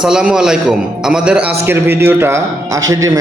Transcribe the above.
আসসালামু আলাইকুম। আমাদের আজকের ভিডিওটা 80টি।